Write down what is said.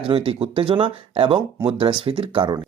রাজনৈতিক উত্তেজনা এবং মুদ্রাস্ফীতির কারণে।